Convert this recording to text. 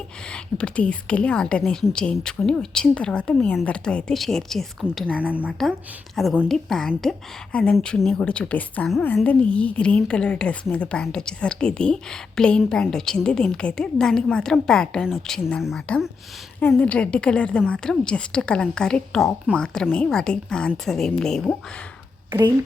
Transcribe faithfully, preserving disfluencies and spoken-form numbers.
ఇప్పుడు తీసుకెళ్ళి ఆల్టర్నేషన్ చేయించుకుని వచ్చిన తర్వాత మీ అందరితో అయితే షేర్ చేసుకుంటున్నాను అనమాట. అదిగోండి pant and then చున్నీ కూడా చూపిస్తాను. అండ్ then ఈ green colour dress మీద ప్యాంట్ వచ్చేసరికి ఇది ప్లెయిన్ ప్యాంట్ వచ్చింది దీనికైతే, దానికి మాత్రం ప్యాటర్న్ వచ్చిందనమాట. And then red కలర్ది మాత్రం జస్ట్ కలంకారీ టాప్ మాత్రమే, వాటికి ప్యాంట్స్ అవేం లేవు. గ్రీన్.